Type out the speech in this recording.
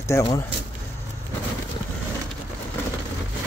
That one.